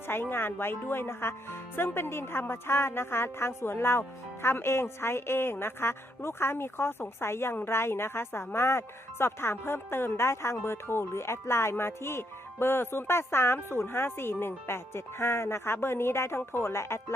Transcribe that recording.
ใช้งานไว้ด้วยนะคะ ซึ่งเป็นดินธรรมชาตินะคะ ทางสวนเราทำเองใช้เองนะคะ ลูกค้ามีข้อสงสัยอย่างไรนะคะ สามารถสอบถามเพิ่มเติมได้ทางเบอร์โทรหรือ add ไลน์มาที่เบอร์ 0830541875 นะคะ เบอร์นี้ได้ทั้งโทรและ add